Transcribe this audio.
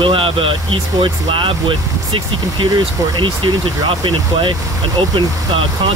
We'll have an esports lab with 60 computers for any student to drop in and play, an open